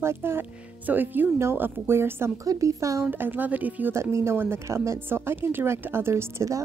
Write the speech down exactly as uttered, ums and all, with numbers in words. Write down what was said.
Like that. So if you know of where some could be found, I'd love it if you let me know in the comments so I can direct others to them.